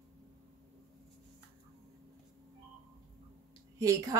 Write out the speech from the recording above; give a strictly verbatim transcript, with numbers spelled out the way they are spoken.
He